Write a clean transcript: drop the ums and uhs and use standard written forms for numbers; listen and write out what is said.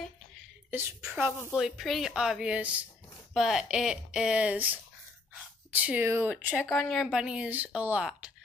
It's probably pretty obvious, but it is to check on your bunnies a lot.